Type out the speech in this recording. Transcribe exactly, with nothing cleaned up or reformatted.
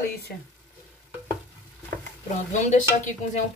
Delícia. Pronto, vamos deixar aqui cozinhar um